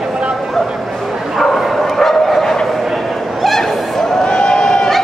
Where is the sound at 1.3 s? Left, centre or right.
Centre.